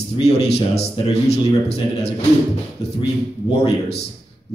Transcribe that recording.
Three Orishas that are usually represented as a group, the three warriors.